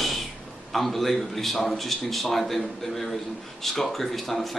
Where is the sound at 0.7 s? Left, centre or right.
Centre.